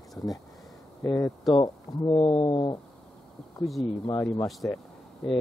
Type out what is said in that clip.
けどね。もう9時回りまして、